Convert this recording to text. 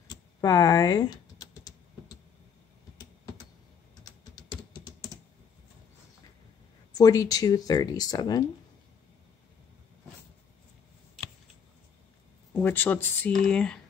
by 4237, which let's see.